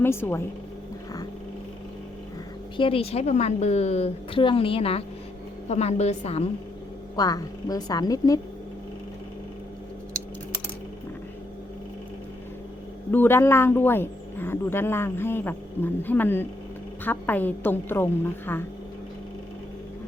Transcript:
ไม่สวยนะคะ พี่อารีใช้ประมาณเบอร์เครื่องนี้นะ ประมาณเบอร์3กว่าเบอร์3นิดๆ ดูด้านล่างด้วยนะดูด้านล่างให้แบบเหมือนให้มัน พับไปตรงๆนะคะ